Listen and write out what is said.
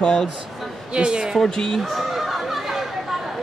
Calls. This 4G.